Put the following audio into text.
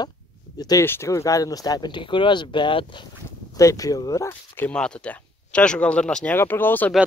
Tai iš tikrųjų gali nustebinti kai kuriuos, bet taip jau yra, kaip matote. Čia aišku gal ir nuo sniego priklauso, bet.